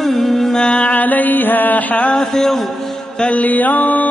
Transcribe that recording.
لما عليها حافظ. فلينظر.